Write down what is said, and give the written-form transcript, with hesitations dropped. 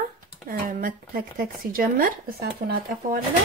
መተክተክ ሲጀምር እሳቱን አጠፋዋለሁ።